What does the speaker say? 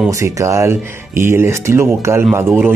Musical y el estilo vocal maduro.